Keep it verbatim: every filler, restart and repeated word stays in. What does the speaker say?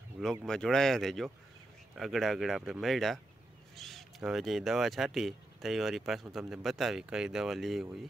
વ્લોગમાં જોડાયા રહેજો. આગળ આગળ આપણે મળ્યા. હવે જે દવા છાંટી તે વારી પાછું તમને બતાવી કઈ દવા લઈ હોય.